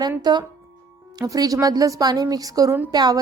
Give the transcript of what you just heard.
फ्रीजमधलंच पाणी मिक्स करून प्यावं.